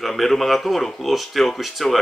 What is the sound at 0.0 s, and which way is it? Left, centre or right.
Speech, centre.